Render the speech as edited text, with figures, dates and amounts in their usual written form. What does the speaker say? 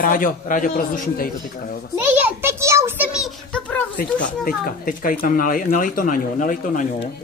Ráďo, provzdušníte jí to teďka, jo? Zase. Ne, teď já už jsem jí to provzdušňoval. Teďka jí tam nalej, nalej to na ňu, nalej to na ňu.